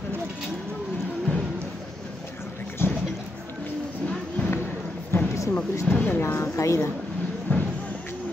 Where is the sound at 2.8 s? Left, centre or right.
Left.